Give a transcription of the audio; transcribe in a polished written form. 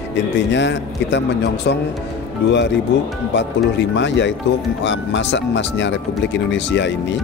Intinya kita menyongsong 2045, yaitu masa emasnya Republik Indonesia ini.